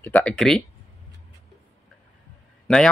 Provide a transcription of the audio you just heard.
Kita agree. Nah, yang